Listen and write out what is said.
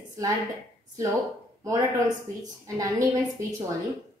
Slurred, slow, monotone speech and uneven speech volume.